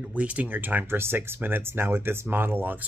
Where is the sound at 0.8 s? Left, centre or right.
Right.